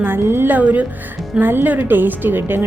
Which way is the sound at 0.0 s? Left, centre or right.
Right.